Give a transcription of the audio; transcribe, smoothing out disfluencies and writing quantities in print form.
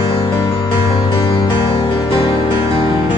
(no speech)